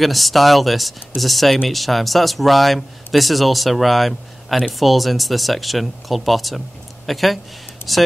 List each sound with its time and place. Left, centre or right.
0.0 s speech: centre